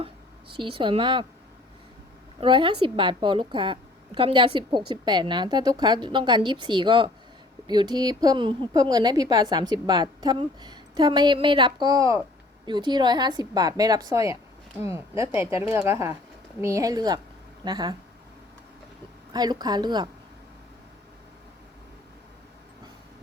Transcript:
สีสวยมาก150 บาทพอลูกค้าความยาว16 18นะ ถ้าลูกค้าต้องการ24ก็ อยู่ที่เพิ่มเงินให้พี่ปา30 บาท ถ้าไม่รับก็อยู่ที่150 บาทไม่รับสร้อยอ่ะ แล้วแต่จะเลือกอะค่ะ มีให้เลือกนะคะ ให้ลูกค้าเลือก